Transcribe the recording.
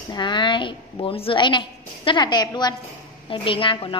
Đấy, 4,5 này, rất là đẹp luôn. Đây, bề ngang của nó.